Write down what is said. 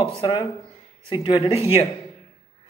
Observer situated here.